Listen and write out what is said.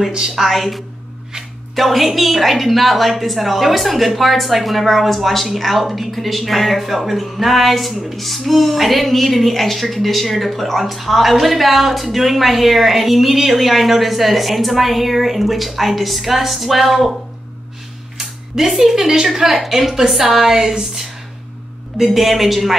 Which I don't hate me, but I did not like this at all. There were some good parts, like whenever I was washing out the deep conditioner, my hair felt really nice and really smooth. I didn't need any extra conditioner to put on top. I went about doing my hair and immediately I noticed that the ends of my hair, in which I discussed, well, this deep conditioner kind of emphasized the damage in my